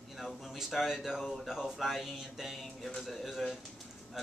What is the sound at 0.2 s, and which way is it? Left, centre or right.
A man's voice, centre.